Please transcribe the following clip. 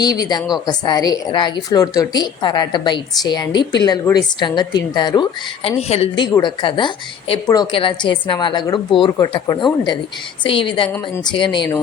ఈ విధంగా ఒకసారి రాగి ఫ్లోర్ తోటి పరాటా బైట్స్ చేయండి, పిల్లలు కూడా ఇష్టంగా తింటారు అండ్ హెల్తీ కూడా కదా. ఎప్పుడు ఒకేలా చేసిన వాళ్ళకు కూడా బోర్ కొట్టకుండా ఉంటుంది. సో ఈ విధంగా మంచిగా నేను.